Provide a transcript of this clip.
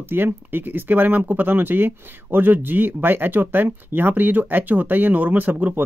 होती है, इसके बारे में आपको पता होना चाहिए। और जो जी बाई एच होता है, यहाँ पर ये जो एच होता है ये नॉर्मल सब ग्रुप।